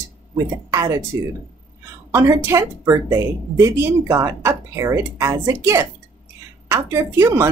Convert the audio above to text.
With attitude. On her 10th birthday, Vivian got a parrot as a gift. After a few months,